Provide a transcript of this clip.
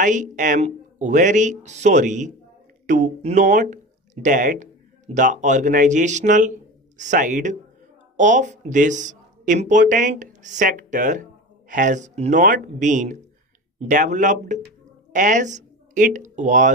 I am very sorry to note that the organizational side of this important sector has not been developed as it was.